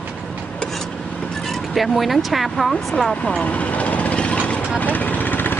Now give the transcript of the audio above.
ខ្ទះមួយហ្នឹងឆាផងស្លផង អត់ទេ។